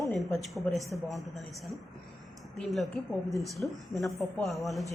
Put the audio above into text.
నేను పచ్చి కొబ్బరి వేస్తే బాగుంటుందని వేసాను. దీనిలోకి పోపు దినుసులు మినప్పప్పు, ఆవాలు,